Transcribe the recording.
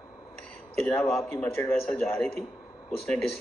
कि जनाब, आपकी मर्चेंट वेसल जा रही थी, उसने।